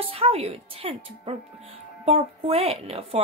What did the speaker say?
How you intend to bargain for